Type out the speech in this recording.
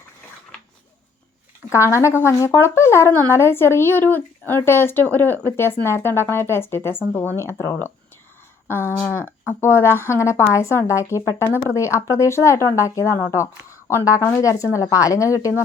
കാണാനൊക്കെ ഭംഗി, കുഴപ്പമില്ലായിരുന്നു. എന്നാലും ചെറിയൊരു ടേസ്റ്റ് ഒരു വ്യത്യാസം, നേരത്തെ ഉണ്ടാക്കണ ടേസ്റ്റ് വ്യത്യാസം തോന്നി, അത്രേ ഉള്ളൂ. അപ്പോൾ അതാ അങ്ങനെ പായസം ഉണ്ടാക്കി. പെട്ടെന്ന് അപ്രതീക്ഷിതമായിട്ട് ഉണ്ടാക്കിയതാണ് കേട്ടോ. ഉണ്ടാക്കണമെന്ന് വിചാരിച്ചൊന്നുമല്ല, പാലിങ്ങനെ കിട്ടിയെന്ന്.